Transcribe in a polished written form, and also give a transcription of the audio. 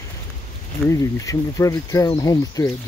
Greetings from the Fredericktown Homestead.